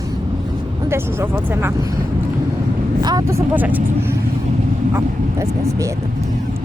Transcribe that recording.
On też już owoce ma. A to są porzeczki. O, wezmę sobie jedno.